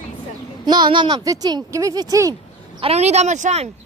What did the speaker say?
No, no, no, 15. Give me 15. I don't need that much time.